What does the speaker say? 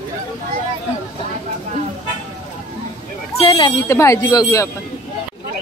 चल, आम्ही इथं भाजी बघूया आपण.